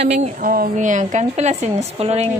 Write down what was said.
Aming, oh, ya kan pila sini 10 ringgit.